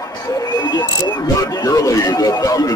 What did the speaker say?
We get 4 Todd Gurley, the Falcons.